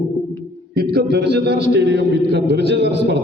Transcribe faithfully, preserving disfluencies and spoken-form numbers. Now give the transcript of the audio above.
इतकं दर्जेदार स्टेडियम, इतका दर्जेदार स्पर्धा.